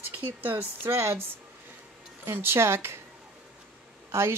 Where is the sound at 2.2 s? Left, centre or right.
Right.